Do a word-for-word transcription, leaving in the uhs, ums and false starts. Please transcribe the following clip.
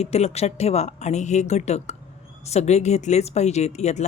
ते लक्षात ठेवा आणि हे घटक सगळे घेतलेच पाहिजेत. यातला.